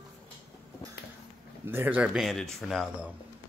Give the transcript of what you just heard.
There's our bandage for now, though.